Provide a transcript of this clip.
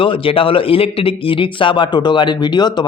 যেটা হলো ইলেকট্রিক ই রিক্সা বা টোটো গাড়ির ভিডিও।